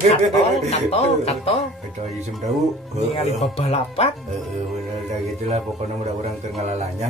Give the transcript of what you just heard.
Katol, katol, katol. Itu aja sem tahu. Ningali babalapan. Heeh, bener dah gitulah pokoknya udah urang keur ngalalanya.